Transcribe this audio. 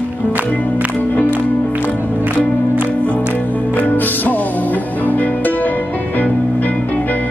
Шоу.